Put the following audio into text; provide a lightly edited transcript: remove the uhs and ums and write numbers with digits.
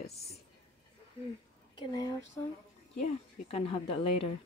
Yes. Can I have some? Yeah, you can have that later.